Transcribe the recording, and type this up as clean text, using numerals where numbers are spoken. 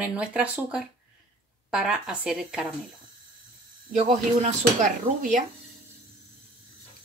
Nuestro azúcar para hacer el caramelo. Yo cogí una azúcar rubia.